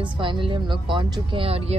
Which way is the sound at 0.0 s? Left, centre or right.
Centre.